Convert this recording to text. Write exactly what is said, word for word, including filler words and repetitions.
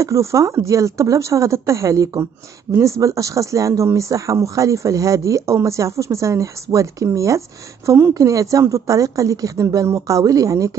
التكلفة ديال الطبلة بشحال غادا تطيح عليكم. بالنسبة للأشخاص اللي عندهم مساحة مخالفة لهذه أو ما تعرفوش مثلا يحسبوا هذه الكميات، فممكن يعتمدوا الطريقة اللي كيخدم بها المقاول، يعني.